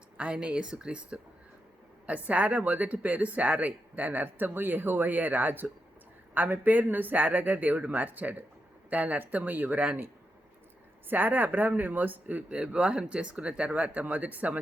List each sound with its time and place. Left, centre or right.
0.2 s a woman's voice: centre
11.1 s a woman's voice: right